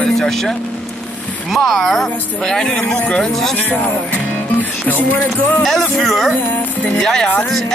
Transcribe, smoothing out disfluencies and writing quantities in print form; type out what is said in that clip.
Het jasje. Maar we rijden nu naar Moeken. Het is nu 11 uur. Ja, het is